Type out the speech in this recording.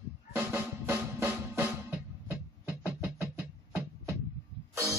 (no speech)